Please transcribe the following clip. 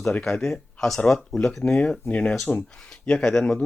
फौजदारी कायदे हा सर्वात उल्लेखनीय निर्णय असून या कायद्यांमधून.